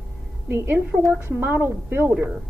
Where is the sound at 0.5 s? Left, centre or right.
Right.